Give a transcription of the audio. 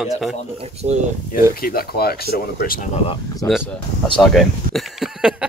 Yeah, fun. Absolutely. Yeah, keep that quiet because I don't want the Brits to know about that. Because that's our game.